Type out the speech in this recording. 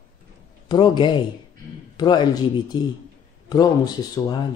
Pro gay, pro LGBT, pro omosessuali.